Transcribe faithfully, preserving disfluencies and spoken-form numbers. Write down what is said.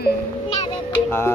Ah.